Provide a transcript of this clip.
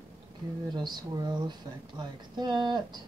Give it a swirl effect like that.